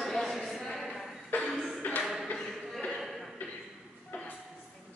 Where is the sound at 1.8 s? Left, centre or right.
Left.